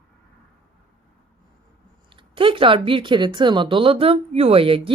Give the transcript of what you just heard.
Tekrar bir kere tığıma doladım, yuvaya